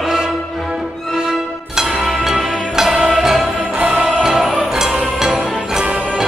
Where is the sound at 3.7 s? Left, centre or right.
Right.